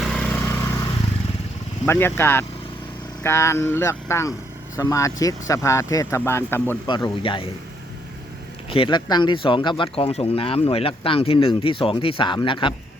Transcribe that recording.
บรรยากาศ การเลือกตั้งสมาชิกสภาเทศบาลตำบลปะหรูใหญ่ เขตเลือกตั้งที่2ครับวัดคลองส่งน้ำหน่วยเลือกตั้งที่1ที่2ที่3นะครับ